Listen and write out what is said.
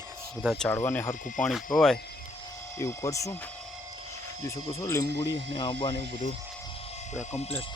બધા ઝાડવાને હરખું પાણી પવાય એવું કરશું. જોઈ શકો છો, લીંબુડી અને આંબા ને એવું બધું આપણે કમ્પ્લીટ.